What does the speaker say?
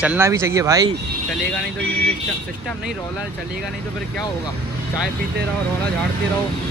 चलना भी चाहिए भाई, चलेगा नहीं तो ये सिस्टम नहीं, रोला चलेगा नहीं तो फिर क्या होगा। चाय पीते रहो, रोला झाड़ते रहो।